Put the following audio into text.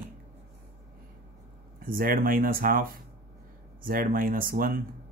Z minus half, Z minus one.